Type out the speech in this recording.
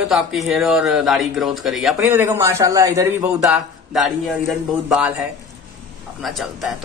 तो आपकी हेयर और दाढ़ी ग्रोथ करेगी। अपनी तो देखो माशाल्लाह इधर भी बहुत दाढ़ी है और इधर भी बहुत बाल है, अपना चलता है।